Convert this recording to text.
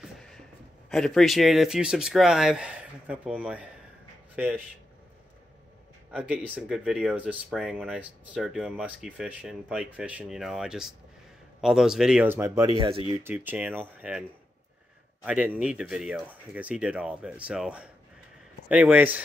I'd appreciate it if you subscribe. A couple of my fish. I'll get you some good videos this spring when I start doing musky fishing, pike fishing. You know, I just, all those videos, my buddy has a YouTube channel, and I didn't need the video because he did all of it. So anyways,